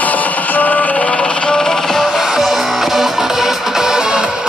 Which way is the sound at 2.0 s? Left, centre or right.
Centre.